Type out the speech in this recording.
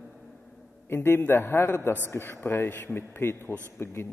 indem der Herr das Gespräch mit Petrus beginnt.